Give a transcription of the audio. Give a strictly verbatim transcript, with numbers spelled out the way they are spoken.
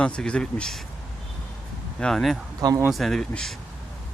sekizde bitmiş. Yani tam on senede bitmiş.